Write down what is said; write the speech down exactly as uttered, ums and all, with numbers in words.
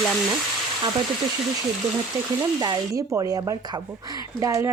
না, আপাতত শুধু সেদ্ধ ভাতটা খেলাম, ডাল দিয়ে পরে আবার খাবো। ডাল।